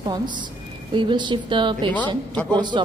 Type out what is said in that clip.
Response. We will shift the patient to post.